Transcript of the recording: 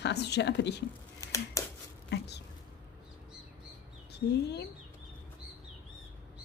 Fácil de abrir. Aqui. Aqui.